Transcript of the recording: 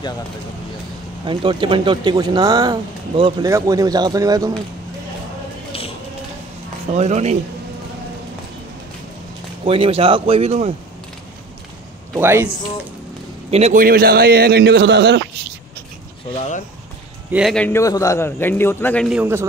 क्या करते? अंटोटी पंटोटी कुछ ना बहुत मिलेगा, कोई नहीं बचाएगा तो नहीं भाई तुम्हें, समझ रहे हो नहीं, कोई नहीं बचाएगा कोई भी तुम्हें। तो गाइस इन्हें कोई नहीं बचाएगा। ये है गंडियों का सौदागर, सौदागर ये है गंडियों का सौदागर। गंडी होती ना गंडी, उनका सौदागर।